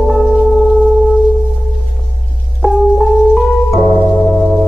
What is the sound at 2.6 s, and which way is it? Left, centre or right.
Music, centre.